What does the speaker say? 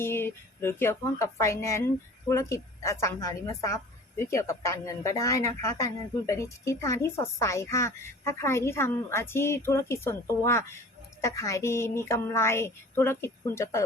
หรือเกี่ยวข้องกับไฟแนนซ์ธุรกิจอสังหาริมทรัพย์ หรือเกี่ยวกับการเงินก็ได้นะคะ การเงินคุณไปในทิศทางที่สดใสค่ะ ถ้าใครที่ทำอาชีพธุรกิจส่วนตัว จะขายดีมีกำไรธุรกิจคุณจะเติบ